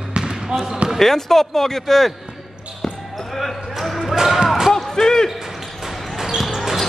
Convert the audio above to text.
En stopp nå, gutter! Boks ut!